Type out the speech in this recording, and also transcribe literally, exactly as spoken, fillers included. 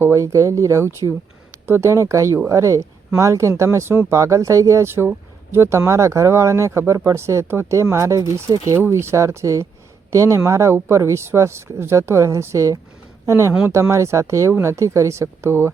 ખોવાઈ ગયેલી રહું છું. તો તેણે કહ્યું, અરે માલકીન, તમે શું પાગલ થઈ ગયા છો? જો તમારા ઘરવાળાને ખબર પડશે તો તે મારે વિશે કેવું વિચારશે? તેને મારા ઉપર વિશ્વાસ જતો રહેશે અને હું તમારી સાથે એવું નથી કરી શકતો.